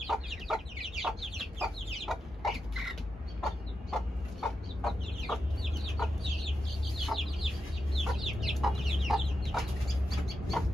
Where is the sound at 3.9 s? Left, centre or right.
Centre.